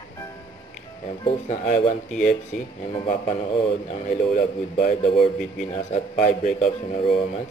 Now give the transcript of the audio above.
Ayan, post na I1TFC. Ayan, mapapanood ang Hello Love Goodbye, The World Between Us at 5 Breakups in a Romance.